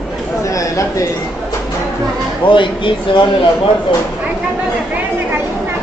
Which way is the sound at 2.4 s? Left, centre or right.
Left.